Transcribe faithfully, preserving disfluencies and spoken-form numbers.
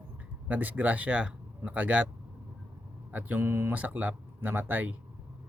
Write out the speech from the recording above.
Na disgrasya, nakagat, at yung masaklap, namatay.